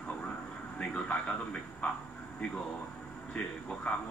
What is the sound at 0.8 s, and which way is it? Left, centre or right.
Speech, centre.